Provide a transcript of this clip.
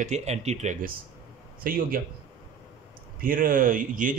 कहते हैं anti tragus. सही हो गया। फिर ये।